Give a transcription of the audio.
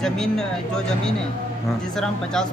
जमीन जो जमीन है, हाँ। जिस तरह हम 50।